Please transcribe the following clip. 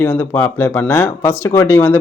வந்து இப்போ அப்ளை பண்ணேன். ஃபஸ்ட்டு கோட்டிங் வந்து.